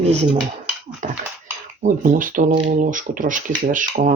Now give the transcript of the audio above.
Візьму отак одну столову ложку трошки з вершком.